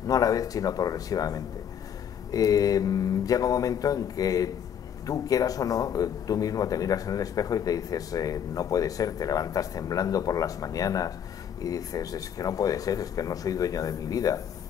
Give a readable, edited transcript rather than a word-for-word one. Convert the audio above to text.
No a la vez, sino progresivamente. Llega un momento en que tú quieras o no, tú mismo te miras en el espejo y te dices: "No puede ser", te levantas temblando por las mañanas y dices: "Es que no puede ser, es que no soy dueño de mi vida".